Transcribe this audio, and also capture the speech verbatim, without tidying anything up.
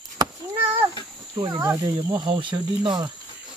Tôi thì cái đây mua hậu sữa đi nó.